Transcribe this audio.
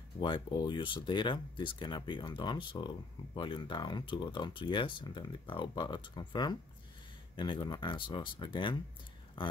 Wipe all user data. This cannot be undone, so volume down to go down to yes, and then the power button to confirm. And they're gonna ask us again.